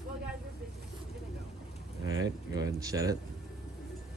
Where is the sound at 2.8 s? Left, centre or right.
Centre.